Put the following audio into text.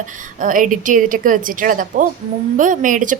Edit ചെയ്തിട്ടൊക്കെ വെച്ചിട്ടുള്ളത്. അപ്പോൾ മുമ്പ് മേടിച്ച